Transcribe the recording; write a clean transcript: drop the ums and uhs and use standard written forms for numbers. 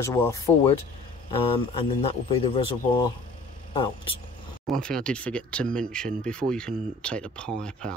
Reservoir forward, and then that will be the reservoir out. One thing I did forget to mention, before you can take the pipe out,